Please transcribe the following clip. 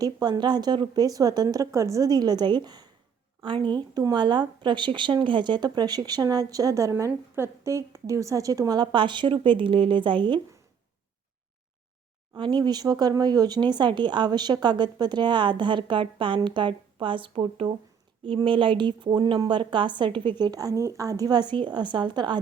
15,000 रुपये स्वतंत्र कर्ज दिलं जाईल. आणि तुम्हाला प्रशिक्षण घ्यायचं आहे तर प्रशिक्षणाच्या दरम्यान प्रत्येक दिवसाचे तुम्हाला 500 रुपये दिलेले जाईल. आणि विश्वकर्मा योजनेसाठी आवश्यक कागदपत्रे आहे Aadhaar card, PAN card, passport, email ID, phone number, caste certificate आणि आदिवासी असाल तर.